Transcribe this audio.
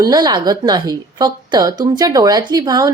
बोलणं लागत नाही, फक्त तुमच्या डोळ्यातली भावना.